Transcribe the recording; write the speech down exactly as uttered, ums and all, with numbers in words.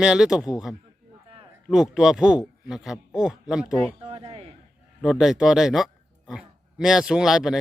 แม่หรือตัวผู้ครับ ลูกตัวผู้นะครับ โอ้ลำตัว ต่อได้ รถได้ต่อได้เนาะเอาแม่สูงหลายปานใด